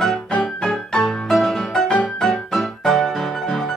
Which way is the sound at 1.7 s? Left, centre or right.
Centre.